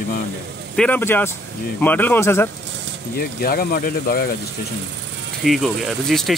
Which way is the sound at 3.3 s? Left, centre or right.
Left.